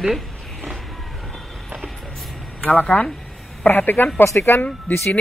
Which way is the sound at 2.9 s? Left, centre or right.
Left.